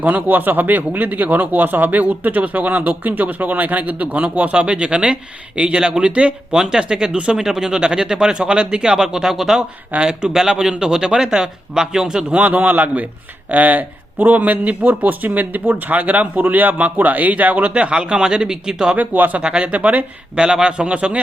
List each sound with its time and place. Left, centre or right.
0.0 s speech: right; by 12.2 s centre
12.3 s speech: right
17.7 s speech: right
18.9 s speech: right
19.4 s speech: centre
20.3 s speech: centre